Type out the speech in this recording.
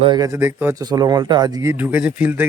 হয়ে গেছে, দেখতে পাচ্ছ 16 মালটা আজকেই ঢুকেছে ফিল্ড থেকে।